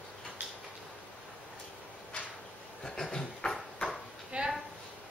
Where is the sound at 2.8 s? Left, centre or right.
Centre.